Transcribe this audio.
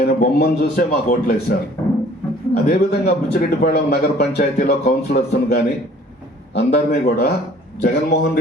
ఆయన బొమ్మను చూసే మాకు ఓట్లేశారు. అదేవిధంగా బుచ్చిరెడ్డిపాళెం నగర పంచాయతీలో కౌన్సిలర్స్ను కానీ అందరినీ కూడా జగన్మోహన్